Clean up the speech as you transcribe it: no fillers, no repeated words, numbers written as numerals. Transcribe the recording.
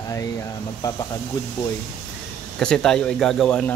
Ay magpapaka good boy kasi tayo ay gagawa ng